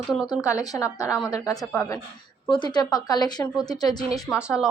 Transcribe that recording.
নতুন নতুন কালেকশন আপনারা আমাদের কাছে পাবেন। প্রতিটা কালেকশন, প্রতিটা জিনিস মাশাআল্লাহ।